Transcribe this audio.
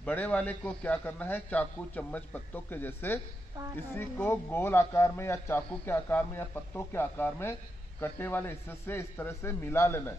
बड़े वाले को क्या करना है, चाकू चम्मच पत्तों के जैसे इसी को गोल आकार में या चाकू के आकार में या पत्तों के आकार में कटे वाले हिस्से से इस तरह से मिला लेना है।